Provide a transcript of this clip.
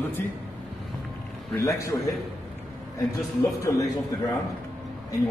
Relax your head and just lift your legs off the ground. And you